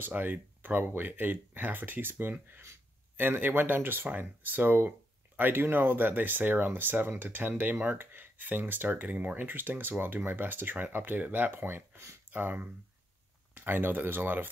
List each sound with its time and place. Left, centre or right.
0.0 s speech: right
12.3 s speech: right